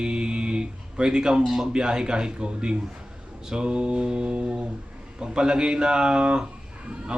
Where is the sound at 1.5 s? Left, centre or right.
Centre.